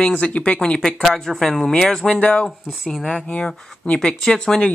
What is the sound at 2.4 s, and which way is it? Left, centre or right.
Speech, centre.